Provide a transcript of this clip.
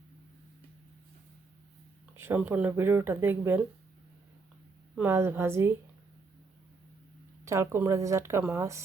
সম্পূর্ণ ভিডিওটা দেখবেন। মাছ ভাজি, চাল কুমড়া দিয়ে জাটকা মাছ।